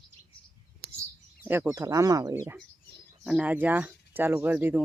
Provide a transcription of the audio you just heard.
એક ઉથલ આમાં વૈરા અને આજે આ ચાલુ કરી દીધું.